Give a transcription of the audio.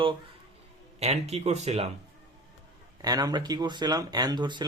N কি করছিলাম? N আমরা কি করছিলাম? এন ধরছিলাম।